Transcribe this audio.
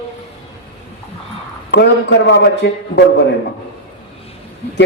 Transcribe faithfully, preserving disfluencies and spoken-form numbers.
कळमकर बाबाचे, बरोबर आहे. मग.